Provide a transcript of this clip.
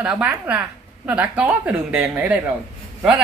Đã bán ra, nó đã có cái đường đèn này ở đây rồi. Rõ.